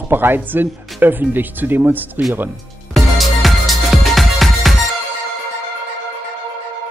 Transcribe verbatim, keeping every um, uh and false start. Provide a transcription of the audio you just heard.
Bereit sind, öffentlich zu demonstrieren.